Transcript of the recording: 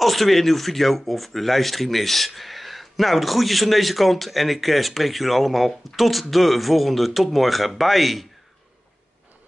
Als er weer een nieuwe video of livestream is. Nou, de groetjes van deze kant en ik spreek jullie allemaal tot de volgende. Tot morgen. Bye!